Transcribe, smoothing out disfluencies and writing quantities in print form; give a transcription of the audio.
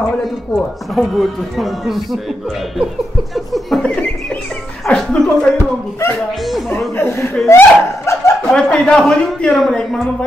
Rolha do cu? Só o Guto. Não sei, brother. Acho que não consegue não, Guto. Tirar uma rolha do cu com peido. Vai peidar a rolha inteira, moleque, mas não vai.